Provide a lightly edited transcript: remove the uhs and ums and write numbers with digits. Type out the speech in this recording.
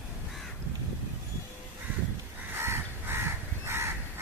(no speech)